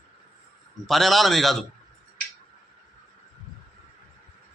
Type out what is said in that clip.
Panelana mi kadu.